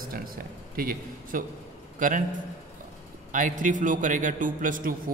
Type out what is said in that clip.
है, ठीक है। So current I3 flow करेगा 2 + 2 4।